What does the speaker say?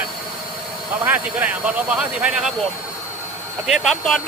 เบา50ก็ได้อ่ะเบา50ให้นะครับผม เทปั๊มตอน